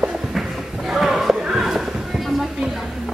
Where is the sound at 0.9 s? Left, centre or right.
Centre.